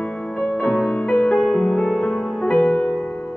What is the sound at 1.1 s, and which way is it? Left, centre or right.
Music, left.